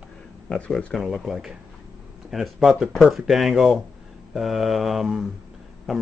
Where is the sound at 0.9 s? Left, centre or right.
Centre.